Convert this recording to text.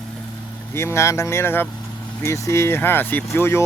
ทีมงานทางนี้นะครับ PC 50 UU.